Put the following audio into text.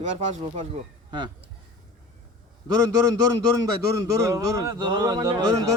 এবার ফাঁসবো ফাঁসবো। হ্যাঁ, ধরুন ধরুন ধরুন ধরুন ভাই, ধরুন ধরুন ধরুন ধরুন। ধরুন।